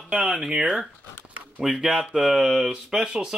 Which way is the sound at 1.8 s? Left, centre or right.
Centre.